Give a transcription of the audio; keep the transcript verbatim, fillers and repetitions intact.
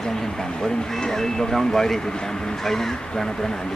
सानो काम गरिन्थ्यो। अब लकडाउन भएर त्यति काम पनि छैन। पुरानो पुरानो हामीले।